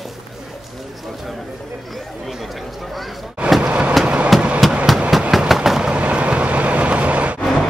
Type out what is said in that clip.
You want the techno stuff?